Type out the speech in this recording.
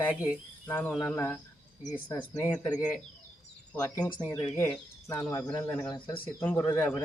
ಹಾಗಾಗಿ ನಾನು ನನ್ನ ಈ ಸ್ನೇಹಿತರಿಗೆ, ವಾಕಿಂಗ್ ಸ್ನೇಹಿತರಿಗೆ ನಾನು ಅಭಿನಂದನೆಗಳನ್ನು ಸಲ್ಲಿಸಿ ತುಂಬ ಹೃದಯ.